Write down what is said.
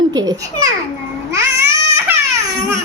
কে? না না না।